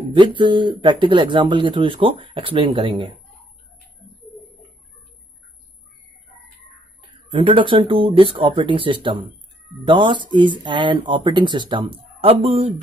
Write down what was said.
With practical example के through इसको explain करेंगे। Introduction to disk operating system. DOS is an operating system. अब